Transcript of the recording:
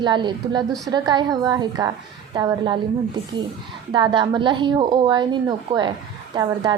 लाले, तुला दुसरं काय हवं आहे का? त्यावर लाली म्हणते की दादा, मला ही ओवाळणी नको आहे. त्यावर दादा.